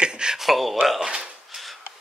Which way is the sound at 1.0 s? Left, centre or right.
Right.